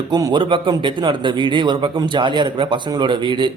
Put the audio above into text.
இருக்கும். ஒரு பக்கம் டெத் நடந்த வீடு, ஒரு பக்கம் ஜாலியா இருக்கிற பசங்களோட வீடு.